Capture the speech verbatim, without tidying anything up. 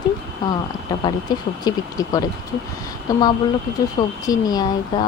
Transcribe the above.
একটা বাড়িতে সবজি বিক্রি করে কিছু। তো মা বললো কিছু সবজি নিয়ে আয় গা।